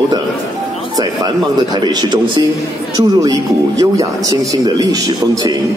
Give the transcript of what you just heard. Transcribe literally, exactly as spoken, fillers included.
等，在繁忙的台北市中心注入了一股优雅清新的历史风情。